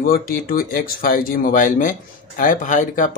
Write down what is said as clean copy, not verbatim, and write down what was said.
Vivo T2X 5G mobile में app hide का।